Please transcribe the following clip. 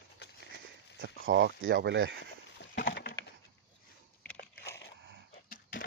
จะขอเกี่ยวไปเลย